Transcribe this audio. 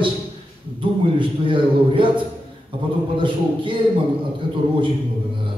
Думали, что я лауреат, а потом подошел Кельман, от которого очень много.